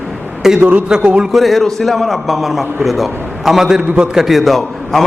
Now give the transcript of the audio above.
এই দরুদটা কবুল করে এর ওসিলা আমার আব্বা আমার মাফ করে দাও, আমাদের বিপদ কাটিয়ে দাও। আমার।